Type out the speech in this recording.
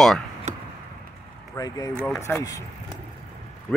Reggae Rotation.